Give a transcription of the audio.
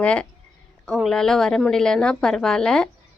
உங்களால் வர முடியலன்னா பரவாயில்ல.